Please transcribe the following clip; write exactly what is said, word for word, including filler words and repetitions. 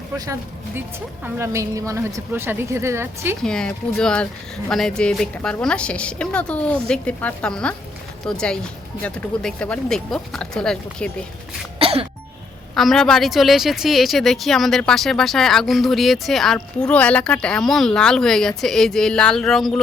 প্রসাদ দিচ্ছে, আমরা মেইনলি মনে হচ্ছে প্রসাদই খেতে যাচ্ছি। হ্যাঁ, পুজো আর মানে যে দেখতে পারবো না শেষ, এমনি তো দেখতে পারতাম না, তো যাই যতটুকু দেখতে পারি দেখবো আর চলে আসবো খেতে। আমরা বাড়ি চলে এসেছি, এসে দেখি আমাদের পাশের বাসায় আগুন ধরিয়েছে আর পুরো এলাকাটা এমন লাল হয়ে গেছে। এই যে এই লাল রঙগুলো।